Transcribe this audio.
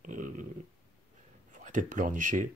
Faut arrêter de pleurnicher.